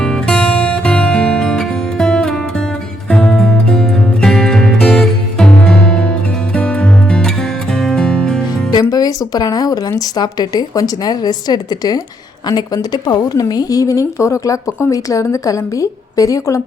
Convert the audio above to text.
ரொம்பவே சூப்பரான ஒரு லஞ்ச் சாப்பிட்டுட்டு கொஞ்ச நேரம் ரெஸ்ட் எடுத்துகிட்டு அன்றைக்கி வந்துட்டு பௌர்ணமி ஈவினிங் 4 o'clock பக்கம் வீட்டில் இருந்து கிளம்பி பெரியகுளம்.